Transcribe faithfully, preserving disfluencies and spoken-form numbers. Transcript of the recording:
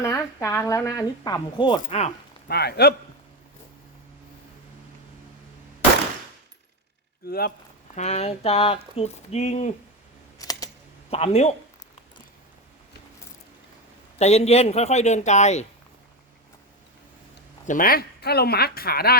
นะกลางแล้วนะ อันนี้ต่ำโคตร อ้าวไปเอ๊บ เกือบห่างจากจุดยิง สามนิ้ว ใจเย็นๆ ค่อยๆ เดินไกล เห็นไหมถ้าเรา mark ขาได้